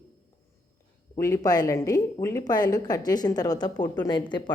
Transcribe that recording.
ఉల్లిపాయలండి. ఉల్లిపాయలు కట్ చేసిన తర్వాత పొట్టునైతే.